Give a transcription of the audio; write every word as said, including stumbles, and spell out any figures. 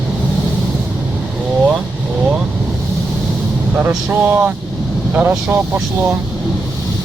О, о. Хорошо, хорошо пошло.